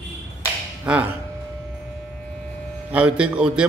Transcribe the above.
Ah, eu